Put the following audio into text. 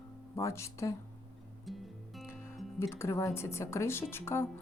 Бачите, відкривається ця кришечка.